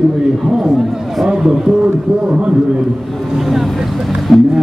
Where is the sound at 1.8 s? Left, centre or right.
Right.